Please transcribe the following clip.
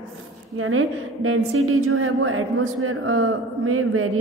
यानी डेंसिटी जो है वो एटमॉस्फेयर में वेरी।